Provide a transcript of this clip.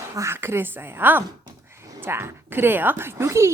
아, 그랬어요. 자, 그래요. 여기.